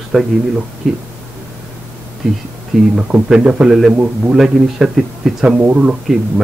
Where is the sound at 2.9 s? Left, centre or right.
Centre.